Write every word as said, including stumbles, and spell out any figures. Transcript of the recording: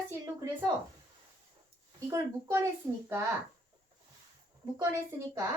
일로 그래서 이걸 묶어냈으니까 묶어냈으니까.